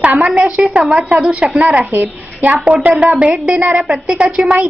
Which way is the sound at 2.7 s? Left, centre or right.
Right.